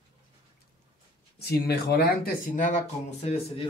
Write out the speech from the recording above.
Sin mejorantes, sin nada, como ustedes se dieron.